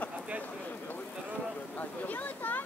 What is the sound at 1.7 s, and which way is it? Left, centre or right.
Speech, left.